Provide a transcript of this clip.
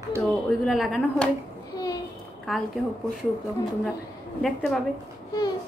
তো ওইগুলো লাগানো হবে কালকে হোক পরশু হোক, তখন তোমরা দেখতে পাবে।